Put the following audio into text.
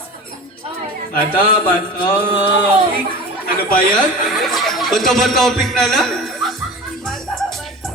Bato, bato, pick. Ano ba yan? Bato, bato, pick na lang.